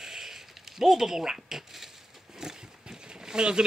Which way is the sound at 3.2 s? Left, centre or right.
Right.